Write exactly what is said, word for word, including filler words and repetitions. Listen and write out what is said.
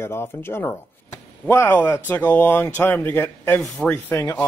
Get off in general. Wow, that took a long time to get everything off.